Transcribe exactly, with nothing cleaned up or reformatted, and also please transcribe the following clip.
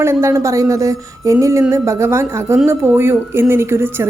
എന്താണ് പറയുന്നത്? എന്നിൽ നിന്ന് ഭഗവാൻ അകന്നു പോയോ എന്നെനിക്കൊരു ചെറിയ.